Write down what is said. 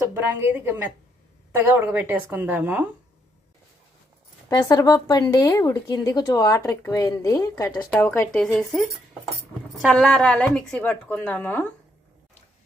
శుభ్రంగా ఇది మెత్తగా ఉడకబెట్టేసుకుందాము. పెసరపప్పు అండి ఉడికింది, కొంచెం వాటర్ ఎక్కువైంది. Stove కట్టేసేసి చల్లారాలే mixie పట్టుకుందాము.